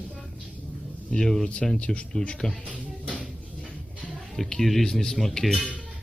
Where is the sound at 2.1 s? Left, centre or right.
Centre.